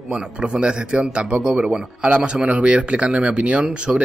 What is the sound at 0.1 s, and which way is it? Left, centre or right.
A man's voice, right.